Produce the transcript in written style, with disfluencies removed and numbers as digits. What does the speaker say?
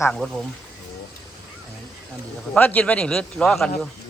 ข้างรถผม นั่นดีครับ มันกินไปนี่หรือล้อกันอยู่